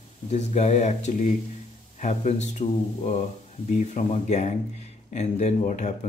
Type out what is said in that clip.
This guy actually happens to be from a gang, and then what happens?